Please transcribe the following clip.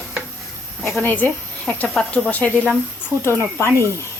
এখন এই যে একটা পাত্র বসাই দিলাম ফুটানো পানি।